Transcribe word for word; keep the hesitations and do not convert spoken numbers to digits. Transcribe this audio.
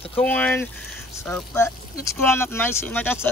The corn. So, but it's growing up nicely. Like I said,